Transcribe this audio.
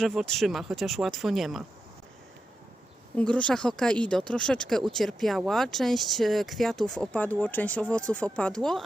Drzewo trzyma, chociaż łatwo nie ma. Grusza Hokkaido troszeczkę ucierpiała, część kwiatów opadło, część owoców opadło,